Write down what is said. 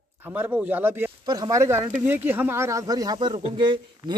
हमारे पास उजाला भी है, पर हमारे गारंटी नहीं है कि हम आज रात भर यहाँ पर रुकेंगे नहीं।